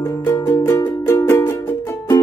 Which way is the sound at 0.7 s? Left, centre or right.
Left.